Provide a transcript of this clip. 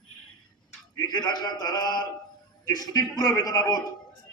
বেঁচে থাকা তারার যে সুতীব্র বেদনাবোধ।